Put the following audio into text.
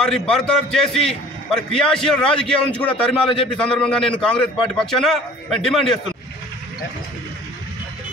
వారిని బర్తరఫ్ చేసి మరి క్రియాశీల రాజకీయాల నుంచి కూడా తరిమాలని చెప్పి సందర్భంగా నేను కాంగ్రెస్ పార్టీ పక్షాన డిమాండ్ చేస్తున్నాను.